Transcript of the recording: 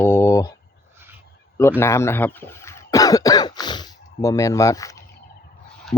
รดน้ำนะครับ บ่แม่นว่า